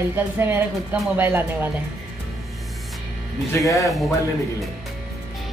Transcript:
कल से मेरा खुद का मोबाइल आने वाला है। नीचे गया है मोबाइल लेने के लिए।